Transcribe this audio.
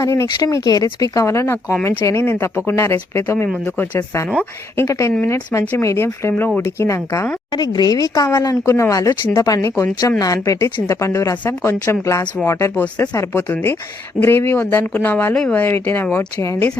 మరి నెక్స్ట్ మీకు ఏ రెసిపీ కావాలో నాకు కామెంట్ చేయండి, నేను తప్పకుండా ఆ రెసిపీతో మీ ముందుకు వచ్చేస్తాను. ఇంకా 10 మినిట్స్ మంచి మీడియం ఫ్లేమ్లో ఉడికినాక మరి గ్రేవీ కావాలనుకున్న వాళ్ళు చింతపండుని కొంచెం నానపెట్టి చింతపండు రసం కొంచెం గ్లాస్ వాటర్ పోస్తే సరిపోతుంది. గ్రేవీ వద్దనుకున్న వాళ్ళు వీటిని అవాయిడ్ చేయండి.